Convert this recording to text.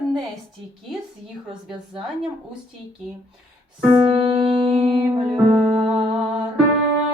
Нестійкі з їх розв'язанням у стійкі. Сі, ля, ре.